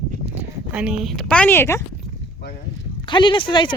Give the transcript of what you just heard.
आणि पाणी आहे का खाली? नसतं जायचं.